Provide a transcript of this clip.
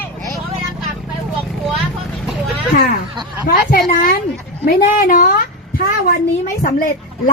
เพราะเวลากลับไปห่วงผัวเพราะมีผัว ค่ะ เพราะฉะนั้นไม่แน่เนาะถ้าวันนี้ไม่สำเร็จ